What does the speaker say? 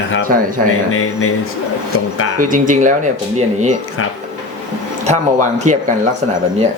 นะครับ ใช่ใช่ฮะ ในตรงกลาง คือจริง ๆ แล้วเนี่ยผมเรียนอย่างนี้ ครับ ถ้ามาวางเทียบกันลักษณะแบบเนี้ย